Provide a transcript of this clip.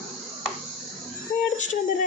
போய் அடிச்சுட்டு வந்துடுறேன்.